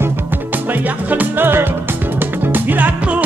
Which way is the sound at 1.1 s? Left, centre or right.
Right.